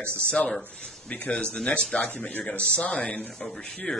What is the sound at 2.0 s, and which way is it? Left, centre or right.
Speech, left.